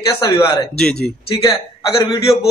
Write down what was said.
कैसा व्यवहार है। जी जी। ठीक है, अगर वीडियो।